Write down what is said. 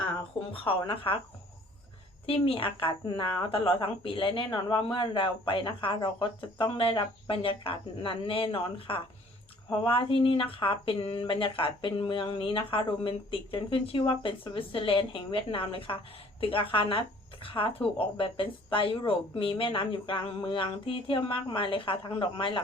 ขุมเขานะคะ ที่มีอากาศหนาวตลอดทั้งปีและแน่นอนว่าเมื่อเราไปนะคะ เราก็จะต้องได้รับบรรยากาศนั้นแน่นอนค่ะ เพราะว่าที่นี่นะคะเป็นบรรยากาศเป็นเมืองนี้นะคะโรแมนติกจนขึ้นชื่อว่าเป็นสวิตเซอร์แลนด์แห่งเวียดนามเลยค่ะ ตึกอาคารนะคะถูกออกแบบเป็นสไตล์ยุโรปมีแม่น้ำอยู่กลางเมืองที่เที่ยวมากมายเลยค่ะ ทั้งดอกไม้หลาก